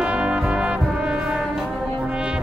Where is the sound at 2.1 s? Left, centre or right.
Centre.